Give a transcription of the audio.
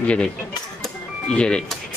ये देखिए, ये देखिए।